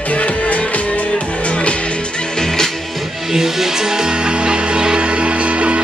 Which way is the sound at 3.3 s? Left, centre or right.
Centre.